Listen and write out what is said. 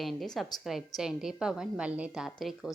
చేయండి, సబ్స్క్రైబ్ చేయండి. పవన్ మళ్ళీ ధాత్రి కోసం.